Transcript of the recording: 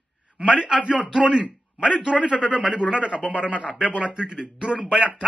Mali avion drone, Mali drone fɛn fɛn bɛ Mali bolo n'a bɛ ka bombardement kɛ, a bɛɛ bɔra Turki de. Drone Bayraktar.